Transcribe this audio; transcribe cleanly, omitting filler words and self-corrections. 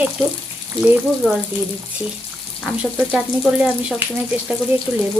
একটু লেবুর রস দিয়ে দিচ্ছি। আমসত্ত্ব চাটনি করলে আমি সবসময় চেষ্টা করি একটু লেবু।